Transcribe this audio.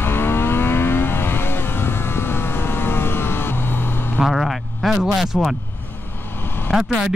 All right, that was the last one. After I do